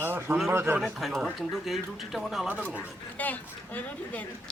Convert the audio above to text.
রুটি অনেক খাই বাবা, কিন্তু এই রুটিটা মানে আলাদা রকম লাগে। দে, ওই রুটি দে।